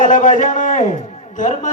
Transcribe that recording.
पाहिजे नाही. धर्म.